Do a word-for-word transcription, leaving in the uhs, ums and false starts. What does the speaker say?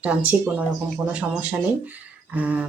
টানছি, কোনো রকম কোনো সমস্যা নেই।